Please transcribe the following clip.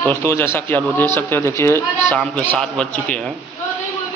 दोस्तों जैसा कि आप लोग देख सकते हैं, देखिए शाम के 7 बज चुके हैं।